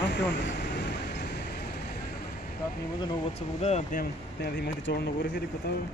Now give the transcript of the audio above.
के भन्नुहोस्, रात 9 बजे 9 बज्छ पुग्दा त्यहाँदेखि माथि चढ्नु पऱ्यो फेरि कता हो।